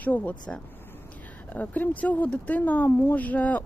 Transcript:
Чого це? Крім цього, дитина може